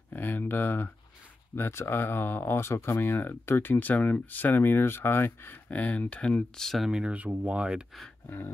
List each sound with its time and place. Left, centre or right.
0.1 s a sound: left
1.5 s speech: left; by 6.3 s centre
6.3 s speech: centre
6.9 s speech: centre